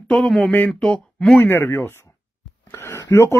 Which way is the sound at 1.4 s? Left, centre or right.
Left.